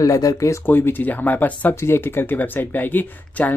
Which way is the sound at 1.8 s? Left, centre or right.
Left.